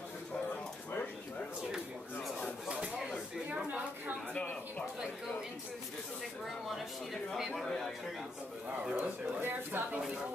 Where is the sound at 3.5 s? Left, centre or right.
Right.